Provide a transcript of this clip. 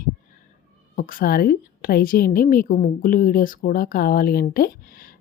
ఒకసారి ట్రై చేయండి. మీకు ముగ్గులు వీడియోస్ కూడా కావాలి అంటే.